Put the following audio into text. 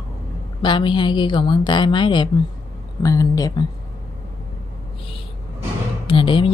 32 GB còn bằng tay, máy đẹp, màn hình đẹp nè. Để.